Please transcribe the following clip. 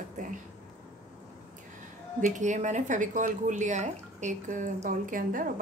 सकते हैं। देखिए, मैंने फेविकॉल घोल लिया है एक बाउल के अंदर और।